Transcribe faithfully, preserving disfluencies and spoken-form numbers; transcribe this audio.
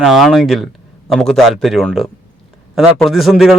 ആണെങ്കിൽ നമുക്ക് താല്പര്യമുണ്ട്. എന്നാൽ പ്രതിസന്ധികൾ.